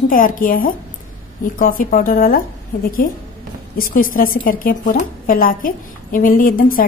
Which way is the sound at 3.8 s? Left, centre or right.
Left.